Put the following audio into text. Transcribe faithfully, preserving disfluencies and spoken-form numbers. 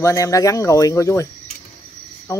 Bên em đã gắn rồi cô chú ơi.